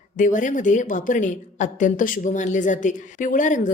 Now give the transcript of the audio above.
देवाऱ्यामध्ये वापरणे अत्यंत शुभ मानले जाते. पिवळा रंग.